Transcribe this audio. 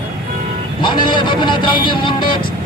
माननीय गोपीनाथरावजी मुंडे.